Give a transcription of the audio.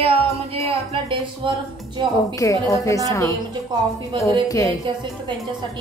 म्हणजे आपल्या डेस्कवर जे ऑफिसमध्ये जाताना म्हणजे कॉफी वगैरे प्यायची असेल तर त्यांच्यासाठी.